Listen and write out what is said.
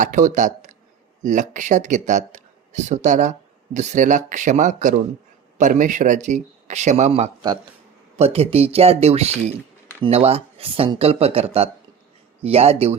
आठवतात, लक्षात घेतात, स्वतःला दुसऱ्याला क्षमा करून परमेश्वराची क्षमा मागतात. पथेतीच्या दिवशी नवा संकल्प करतात. या दिवशी.